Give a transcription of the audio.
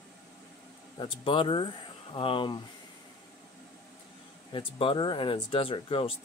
That's butter. It's butter and it's Desert Ghost.